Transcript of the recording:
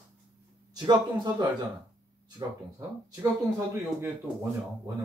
지각동사도 알잖아. 지각동사. 지각동사도 여기에 또 원형.